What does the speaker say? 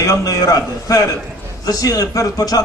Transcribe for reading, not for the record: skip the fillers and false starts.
Районної ради. Перед початком.